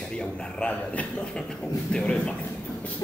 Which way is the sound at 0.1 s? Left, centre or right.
Centre.